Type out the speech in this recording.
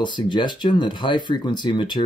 Suggestion that high-frequency material.